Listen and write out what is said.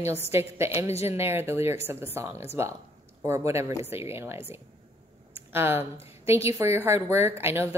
You'll stick the image in there, the lyrics of the song as well, or whatever it is that you're analyzing. Thank you for your hard work. I know.